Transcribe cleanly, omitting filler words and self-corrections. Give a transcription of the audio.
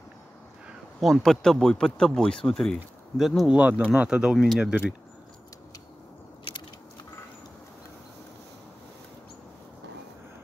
Он под тобой, смотри. Да ну ладно, на, тогда у меня бери.